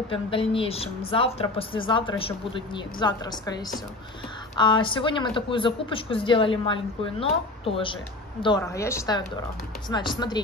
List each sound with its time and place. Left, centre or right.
0.1 s speech: left